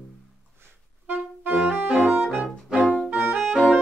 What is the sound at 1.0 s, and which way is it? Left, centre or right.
Clarinet, right.